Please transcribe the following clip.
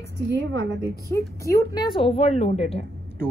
ये वाला देखिए, क्यूटनेस ओवरलोडेड है।